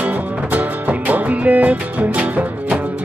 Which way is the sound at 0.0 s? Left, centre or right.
Right.